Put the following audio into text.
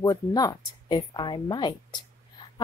Would not if I might.